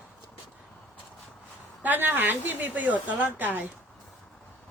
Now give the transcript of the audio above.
ทานอาหารที่มีประโยชน์ต่อร่างกาย